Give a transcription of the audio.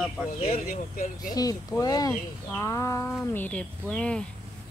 Poder, dijo que Sí, pues. Ah, mire, pues.